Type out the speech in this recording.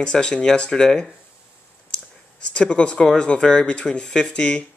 Session yesterday. Typical scores will vary between 50